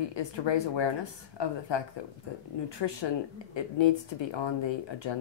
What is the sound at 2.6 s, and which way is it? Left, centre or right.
Speech, left.